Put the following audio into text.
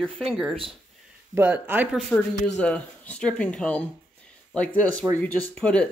Your fingers, but I prefer to use a stripping comb like this where you just put it.